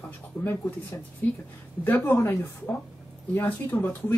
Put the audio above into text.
Je crois que même côté scientifique, d'abord on a une foi, et ensuite on va trouver.